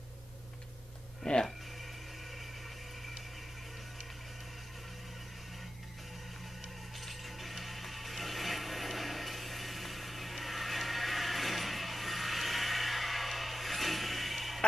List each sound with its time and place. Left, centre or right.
1.2 s speech: left
7.0 s ratchet: centre